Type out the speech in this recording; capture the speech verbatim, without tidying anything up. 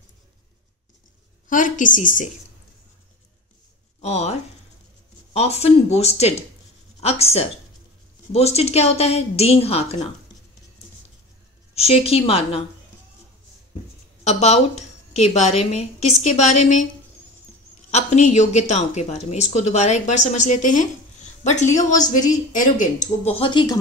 हर किसी से। और ऑफन बोस्टेड, अक्सर। बोस्टेड क्या होता है? डींग हाँकना, शेखी मारना। अबाउट के बारे में, किसके बारे में? अपनी योग्यताओं के बारे में। इसको दोबारा एक बार समझ लेते हैं। But Leo was very arrogant, वो बहुत ही।